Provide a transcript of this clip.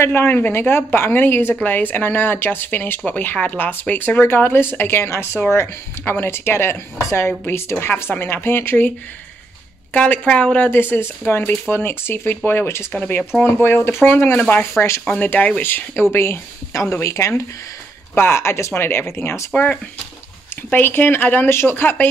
Red line vinegar, but I'm going to use a glaze, and I know I just finished what we had last week. So regardless, again, I saw it, I wanted to get it, so we still have some in our pantry. Garlic powder, this is going to be for next seafood boil, which is going to be a prawn boil. The prawns I'm going to buy fresh on the day, which it will be on the weekend, but I just wanted everything else for it. Bacon, I done the shortcut bacon.